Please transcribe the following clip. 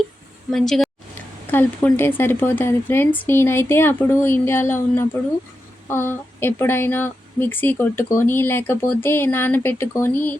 మంచిగా కలుపుకుంటే సరిపోతుంది ఫ్రెండ్స్. నేనైతే అప్పుడు ఇండియాలో ఉన్నప్పుడు ఎప్పుడైనా మిక్సీ కొట్టుకొని లేకపోతే నానబెట్టుకొని.